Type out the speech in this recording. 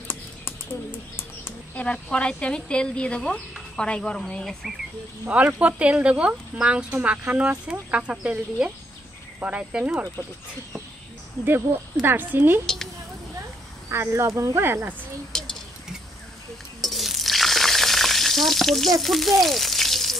এবার কড়াইতে আমি তেল দিয়ে দেবো। কড়াই গরম হয়ে গেছে, অল্প তেল দেবো। মাংস মাখানো আছে কাঁচা তেল দিয়ে, কড়াইতে আমি অল্প দিচ্ছি। দেব দারচিনি আর লবঙ্গ এলাচ। সব ফুটবে ফুটবে।